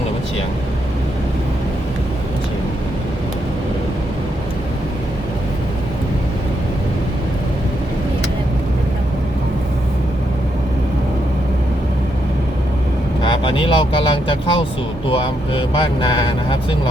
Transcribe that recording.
หรือมันเฉียง มันเฉียง เออ มีอะไรเป็นแบบ ครับ อันนี้เรากำลังจะเข้าสู่ตัวอำเภอบ้านนานะครับ ซึ่งเรา